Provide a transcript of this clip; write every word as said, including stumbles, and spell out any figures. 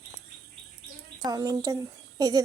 চাউমিনটা এই যে।